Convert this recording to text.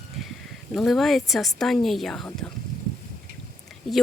Наливається остання ягода.